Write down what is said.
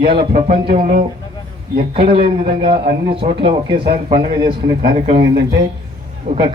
ఇవాళ ప్రపంచంలో ఎక్కడ లేని విధంగా అన్ని చోట్ల ఒకేసారి పండుగ చేసుకునే కార్యక్రమం ఏంటంటే ఒక.